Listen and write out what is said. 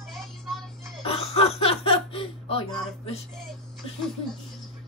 Hey, you're not a fish. Oh, you're not a fish.